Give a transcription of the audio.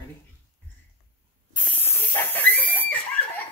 Ready?